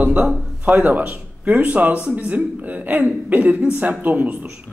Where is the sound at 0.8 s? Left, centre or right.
Right.